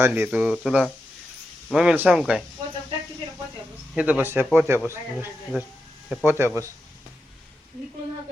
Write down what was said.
आली तू. तुला मम्मीला सांग काय? हे तर बस, या पोत्या बस, धर, धर. त्या पोत्या बस.